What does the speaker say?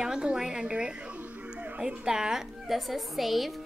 Down with the line under it, like that. That says save.